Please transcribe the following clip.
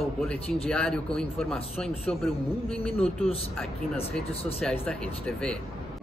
O boletim diário com informações sobre o mundo em minutos, aqui nas redes sociais da Rede TV.